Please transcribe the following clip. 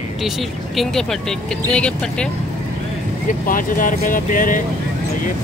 TC king के पट्टे कितने के पट्टे? ये 5000 रुपये का पेयर है और ये।